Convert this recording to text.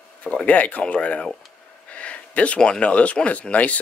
If I go like that, it comes right out. This one, no, this one is nice.